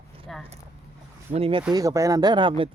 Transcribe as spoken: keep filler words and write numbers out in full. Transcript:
จ้ะ มื้อนี้แม่ตุ้ยก็ไปนั่นเด้อนะครับแม่